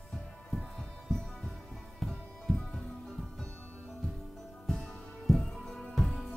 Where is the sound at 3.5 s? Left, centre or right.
Left.